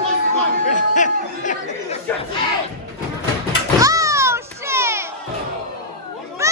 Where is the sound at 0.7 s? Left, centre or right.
Left.